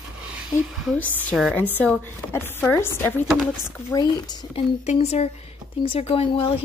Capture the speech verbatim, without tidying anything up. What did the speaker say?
A poster. And so at first everything looks great and things are things are going well here.